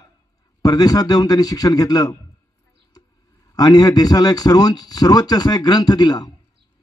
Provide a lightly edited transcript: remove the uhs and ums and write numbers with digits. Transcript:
परदेशात जाऊन त्यांनी शिक्षण घेतलं आणि ह्या देशाला एक सर्वोच्च असा एक ग्रंथ दिला.